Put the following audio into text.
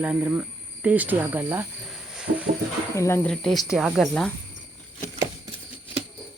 ಇಲ್ಲಾಂದರೆ ಟೇಸ್ಟಿ ಆಗಲ್ಲ, ಇಲ್ಲಾಂದರೆ ಟೇಸ್ಟಿ ಆಗಲ್ಲ.